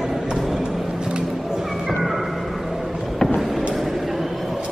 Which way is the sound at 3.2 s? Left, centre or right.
Centre.